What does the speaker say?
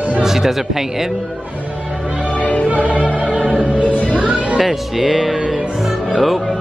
She does her painting. There she is. Oh.